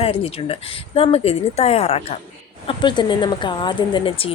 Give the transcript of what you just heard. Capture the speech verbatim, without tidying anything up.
അരിഞ്ഞിട്ടുണ്ട്. നമുക്കിതിന് തയ്യാറാക്കാം. അപ്പോൾ തന്നെ നമുക്ക് ആദ്യം തന്നെ ചീ.